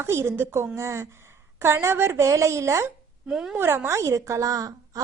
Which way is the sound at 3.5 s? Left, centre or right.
Right.